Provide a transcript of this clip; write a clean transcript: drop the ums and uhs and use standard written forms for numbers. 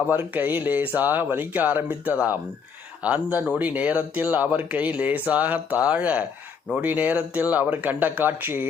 அவர் கை லேசாக வலிக்க ஆரம்பித்ததாம். அந்த நொடி நேரத்தில் அவர் கை லேசாக தாழ, நொடி நேரத்தில் அவர் கண்ட காட்சி.